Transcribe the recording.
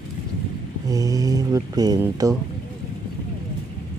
Belut bento.